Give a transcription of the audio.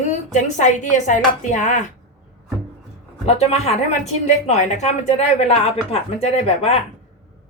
整細啲啊，細粒啲嚇。เราจะมาหั่นให้มันชิ้นเล็กหน่อยนะคะ มันจะได้เวลาเอาไปผัดมันจะได้แบบว่า